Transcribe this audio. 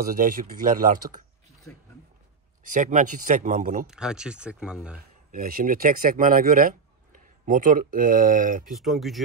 Bazı değişikliklerle artık. Segment, çift segment bunun. Ha, çift segmentli. Şimdi tek segmene göre motor piston gücü.